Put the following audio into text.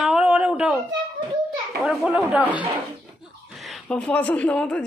ওরে ওরে উঠাও, ওরে কোলে উঠাও, ও পছন্দ মতো।